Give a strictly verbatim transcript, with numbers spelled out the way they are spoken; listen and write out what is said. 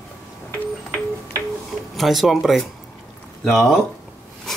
Nice one, pre. Hello?